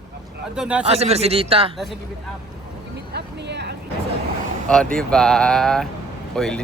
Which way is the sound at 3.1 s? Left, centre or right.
Right.